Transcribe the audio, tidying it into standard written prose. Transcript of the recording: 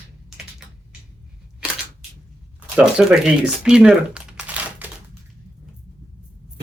Так, це такий спінер.